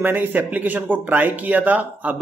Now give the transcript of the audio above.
मैंने इस एप्लीकेशन को ट्राई किया था। अब।